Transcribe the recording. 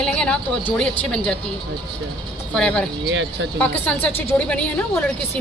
खेलेंगे ना तो जोड़ी अच्छी बन जाती है। अच्छा। फॉरएवर। ये अच्छा। पाकिस्तान से अच्छी जोड़ी बनी है ना वो लड़की।